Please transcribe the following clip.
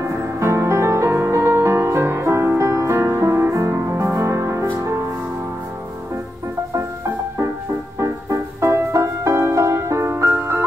(no speech)